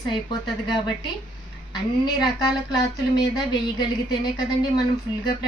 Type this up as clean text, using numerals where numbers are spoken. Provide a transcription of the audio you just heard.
అయిపోతుంది కాబట్టి అన్ని రకాల క్లాతుల మీద వేయగలిగితేనే కదండి మనం ఫుల్గా.